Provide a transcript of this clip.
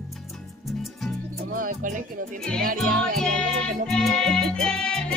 Vamos a ver cuál es que no tiene. Ariana, Ariana, como que no puede.